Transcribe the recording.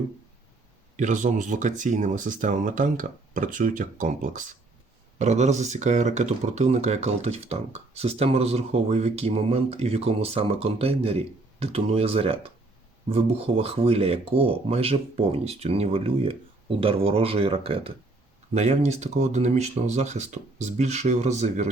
І разом з локаційними системами танка працюють як комплекс. Радар засікає ракету противника, яка летить в танк. Система розраховує, в який момент і в якому саме контейнері детонує заряд, вибухова хвиля якого майже повністю нівелює удар ворожої ракети. Наявність такого динамічного захисту збільшує в рази.